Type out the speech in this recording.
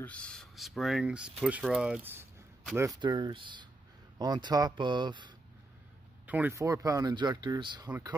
Springs, push rods, lifters, on top of 24-pound injectors on a